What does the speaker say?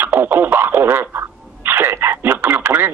Kookoo baako ho sɛ yɛpull.